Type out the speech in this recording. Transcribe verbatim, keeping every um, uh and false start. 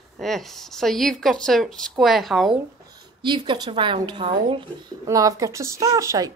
Yes, so you've got a square hole, you've got a round hole, and I've got a star-shaped.